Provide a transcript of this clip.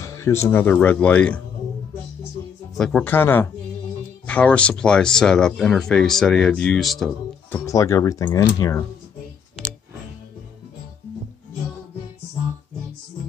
Here's another red light. It's like what kind of power supply setup interface that he had used to plug everything in here.